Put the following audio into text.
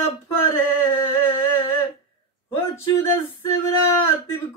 Pare. Hoću da se vratim.